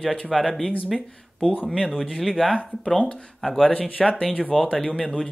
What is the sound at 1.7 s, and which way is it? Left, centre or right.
Speech, centre.